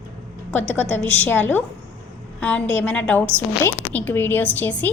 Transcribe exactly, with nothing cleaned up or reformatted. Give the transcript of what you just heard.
కొత్త కొత్త విషయాలు అండ్ ఏమైనా డౌట్స్ ఉంటే మీకు వీడియోస్ చేసి.